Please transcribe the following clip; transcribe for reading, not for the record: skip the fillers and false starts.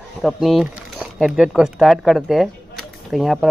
तो अपनी FZ को स्टार्ट करते हैं। तो यहाँ पर।